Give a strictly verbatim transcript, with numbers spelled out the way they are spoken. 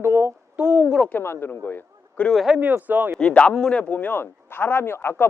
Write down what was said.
도 동그랗게 만드는 거예요. 그리고 해미읍성 이 남문에 보면 바람이 아까.